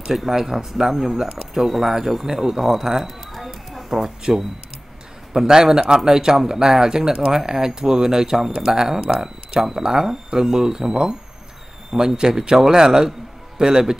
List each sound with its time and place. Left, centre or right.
0.1 s speech: centre
2.6 s a sound: centre
5.3 s speech: centre